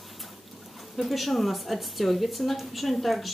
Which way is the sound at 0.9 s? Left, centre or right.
Centre.